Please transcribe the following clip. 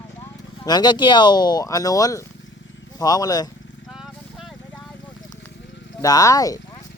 งั้นก็เกี่ยวอันโน้น พร้อมกันเลย ได้